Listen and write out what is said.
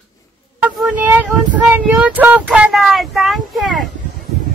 Abonniert unseren YouTube-Kanal, danke!